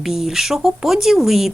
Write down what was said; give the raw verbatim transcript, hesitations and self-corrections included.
Більшого поділити.